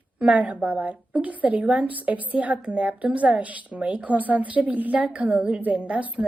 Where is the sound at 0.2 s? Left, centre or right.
Right.